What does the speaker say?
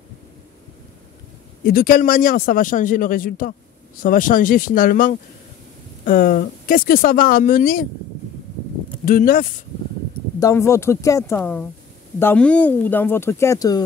Et de quelle manière ça va changer le résultat? Ça va changer finalement. Qu'est-ce que ça va amener de neuf dans votre quête d'amour ou dans votre quête?